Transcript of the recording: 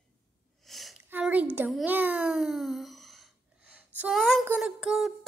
I really don't know. So I'm gonna go.